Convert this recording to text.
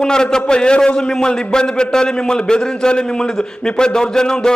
తప్ప ఏ రోజు మిమ్మల్ని ఇబ్బంది పెట్టాలి, మిమ్మల్ని బెదిరించాలి, మీపై దౌర్జన్యం.